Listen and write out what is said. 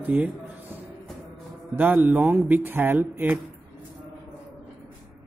है। The long beak help it.